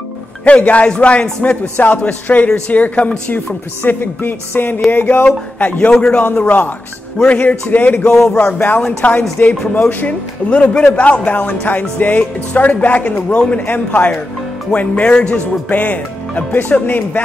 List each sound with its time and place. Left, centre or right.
0.5 s a man's voice: left
3.8 s music: left
4.9 s speech: left
5.9 s speech: centre
6.4 s speech: left
8.1 s speech: centre
8.7 s a man's voice: left